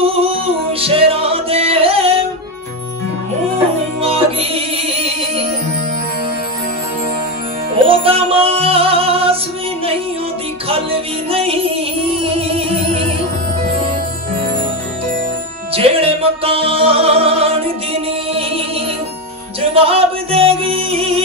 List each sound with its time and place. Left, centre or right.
0.0 s music: centre
4.0 s music: centre
7.8 s music: centre
10.7 s music: centre
15.7 s music: centre
19.7 s music: centre